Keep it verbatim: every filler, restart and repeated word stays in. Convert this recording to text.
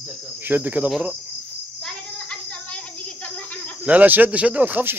شد كده بره. تعالى كده، حد يطلع، حد يجي يطلع. لا لا، شد شد، ما تخافش.